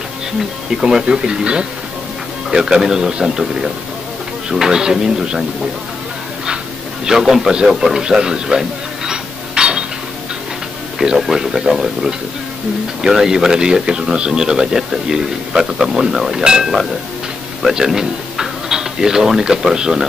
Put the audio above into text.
I com es diu aquest llibre? El Camino del Santo Grial. Sur le chemin du Sant Grial. Això quan passeu per Rossar les Banys, que és el puesto que estan les grutes, hi ha una llibreria que és una senyora velleta i va tota mona allà arreglada, la Janine. I és l'única persona.